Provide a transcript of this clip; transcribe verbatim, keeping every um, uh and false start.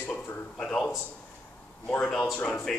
For adults. More adults are on Facebook.